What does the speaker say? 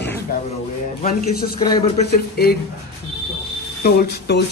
Subscriber हो गए हैं। 1K subscriber पे सिर्फ एक टोल।